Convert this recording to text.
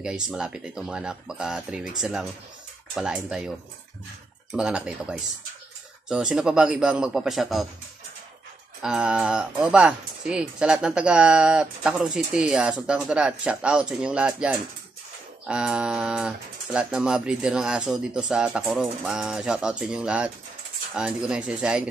Guys, malapit ito mga anak. Baka 3 weeks na lang palain tayo mga anak nito, guys. So, sino pa ba ang ibang magpapa-shoutout? O ba? Sige, sa lahat ng taga Tacurong City, Sultan Kudarat, shoutout sa inyong lahat dyan. Sa lahat ng mga breeder ng aso dito sa Tacurong, shoutout sa inyong lahat. Hindi ko na isasahin.